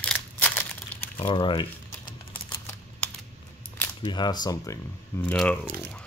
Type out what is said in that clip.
All right. Do we have something? No.